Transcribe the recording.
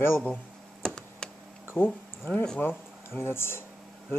Available. Cool. Alright, well, I mean, that's really